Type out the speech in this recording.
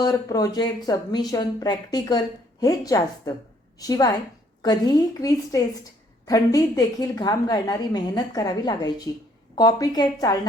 Project, submission, practical हेच जास्त. शिवाय कधीही क्वीज टेस्ट. थंडीत देखील घाम गाळणारी मेहनत करावी लागायची. कॉपीकॅट चालणार.